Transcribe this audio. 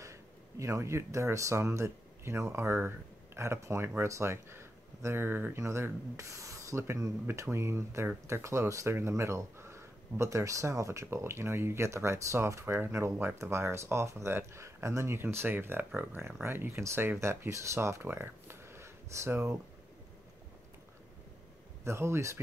There are some that are at a point where it's like they're flipping between, they're close, they're in the middle, but they're salvageable. You get the right software and it'll wipe the virus off of that, and then you can save that program, right? You can save that piece of software. So the Holy Spirit